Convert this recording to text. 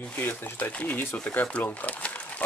Интересно читать. И есть вот такая пленка.